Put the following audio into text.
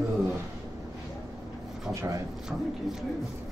Ugh. I'll try it. I'm gonna keep too.